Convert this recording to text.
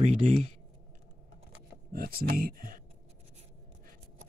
3D. That's neat.